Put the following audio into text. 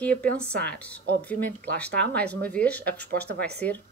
Aqui a pensar, obviamente, lá está, mais uma vez, a resposta vai ser